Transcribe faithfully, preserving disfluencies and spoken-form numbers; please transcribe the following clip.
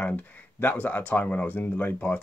And that was at a time when I was in the Labour Party.